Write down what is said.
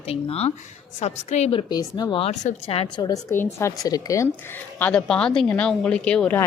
பார்த்தீங்கன்னா சப்ஸ்கிரைபர் பேசின WhatsApp சேட்ஸோட screenshots இருக்குது. அதை பார்த்தீங்கன்னா உங்களுக்கே ஒரு